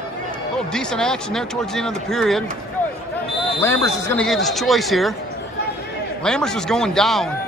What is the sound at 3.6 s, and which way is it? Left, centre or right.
Speech, centre.